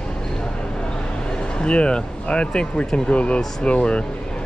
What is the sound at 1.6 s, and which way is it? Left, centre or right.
Speech, left.